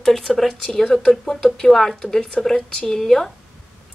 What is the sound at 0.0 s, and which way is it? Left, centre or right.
A woman's voice, centre.